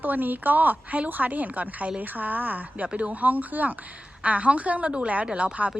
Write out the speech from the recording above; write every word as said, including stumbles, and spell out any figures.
ตัวนี้ก็ให้ลูกค้าได้เห็นก่อนใครเลยค่ะ เดี๋ยวไปดูห้องเครื่อง อ่าห้องเครื่องเราดูแล้วเดี๋ยวเราพาไป